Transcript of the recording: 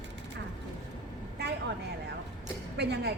อ่ะใกล้ on air แล้ว เป็นยังไง